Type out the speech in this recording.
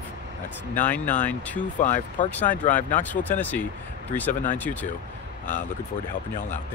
That's 9925 Parkside Drive, Knoxville, Tennessee, 37922. Looking forward to helping y'all out.